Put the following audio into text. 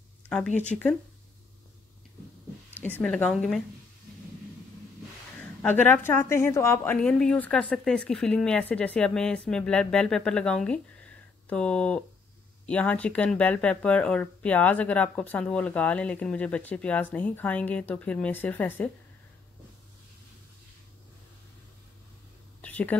अब ये चिकन इसमें लगाऊंगी मैं। अगर आप चाहते हैं तो आप अनियन भी यूज़ कर सकते हैं इसकी फीलिंग में, ऐसे जैसे अब मैं इसमें बेल पेपर लगाऊंगी तो यहाँ chicken, bell pepper और प्याज अगर आपको पसंद वो लगा लें, लेकिन मुझे बच्चे प्याज नहीं खाएंगे तो फिर मैं सिर्फ ऐसे तो चिकन।